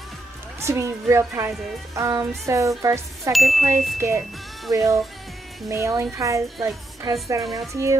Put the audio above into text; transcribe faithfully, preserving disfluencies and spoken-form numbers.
to be real prizes. Um, so first and second place get real mailing prize, like prizes that are mailed to you.